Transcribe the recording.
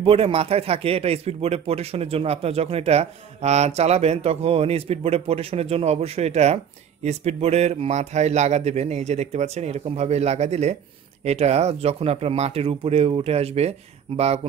বোর্ডের মাথায় থাকে, এটা স্পিড বোর্ডের প্রোটেকশনের জন্য। আপনার যখন এটা চালাবেন তখন স্পিড বোর্ডের প্রোটেকশনের জন্য অবশ্যই এটা স্পিড বোর্ডের মাথায় লাগা দেবেন। এই যে দেখতে পাচ্ছেন, এরকমভাবে লাগা দিলে এটা যখন আপনার মাটির উপরে উঠে আসবে বা।